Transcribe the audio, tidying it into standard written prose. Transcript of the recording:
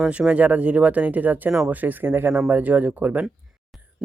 সময় যারা জিরো বাচ্চা নিতে চাচ্ছেন অবশ্যই স্ক্রিনে দেখা নাম্বারে যোগাযোগ করবেন।